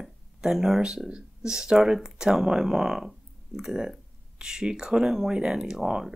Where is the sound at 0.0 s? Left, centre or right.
Centre.